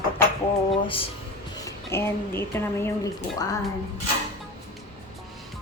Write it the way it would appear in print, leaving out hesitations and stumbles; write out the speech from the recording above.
Tapos, and dito naman yung liguan.